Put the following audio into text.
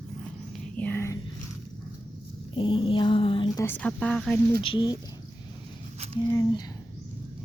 Yan. Ayan. Tas apakan mo, G. Yan.